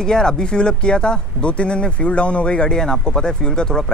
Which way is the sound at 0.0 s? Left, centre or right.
Centre.